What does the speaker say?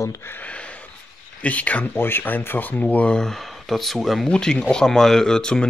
Und ich kann euch einfach nur dazu ermutigen, auch einmal zumindest.